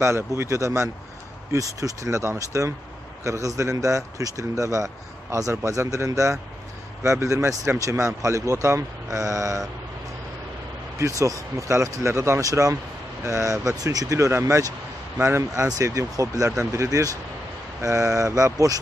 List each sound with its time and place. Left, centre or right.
0.0 s a man's voice: right
11.0 s a man's voice: right